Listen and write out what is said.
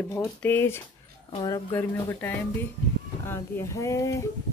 बहुत तेज, और अब गर्मियों का टाइम भी आ गया है।